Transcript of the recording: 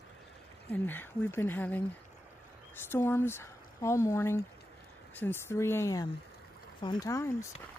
And we've been having storms all morning since 3 a.m. Fun times.